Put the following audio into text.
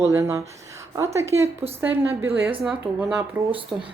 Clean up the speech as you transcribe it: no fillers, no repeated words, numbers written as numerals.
А таке, як постельна білизна, то вона просто.